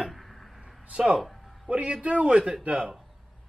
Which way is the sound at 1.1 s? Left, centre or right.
Centre.